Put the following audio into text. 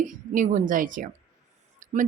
निघून जायचे. मग.